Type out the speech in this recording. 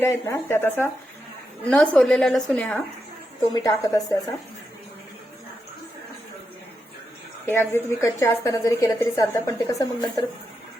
आहेत ना, त्यात असा न सोललेला लसूण आहे हा, तो मी टाकत असते असा. हे अगदी तुम्ही कच्च्या असताना जरी केलं तरी चालतं, पण ते कसं मग नंतर.